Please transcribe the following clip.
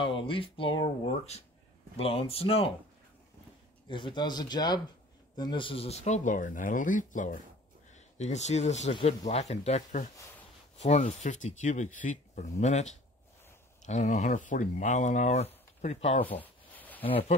How a leaf blower works blowing snow. If it does the job, then this is a snowblower, not a leaf blower. You can see this is a good Black & Decker, 450 cubic feet per minute. I don't know, 140 mile an hour. Pretty powerful. And I put